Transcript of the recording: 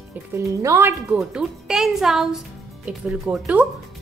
It will not go to tens house. It will go to